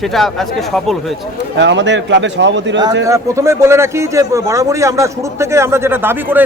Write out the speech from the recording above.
সেটা আজকে সফল হয়েছে। আমাদের ক্লাবের সভাপতি রয়েছে। প্রথমে বলে রাখি যে বরাবরই আমরা শুরু থেকে আমরা যেটা দাবি করে